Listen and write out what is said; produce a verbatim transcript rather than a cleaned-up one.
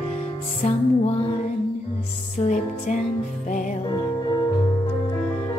Someone slipped and fell.